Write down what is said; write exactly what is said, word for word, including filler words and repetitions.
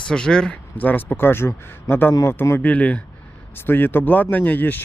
Пасажир. Зараз покажу, на даному автомобілі стоїть обладнання, є ще.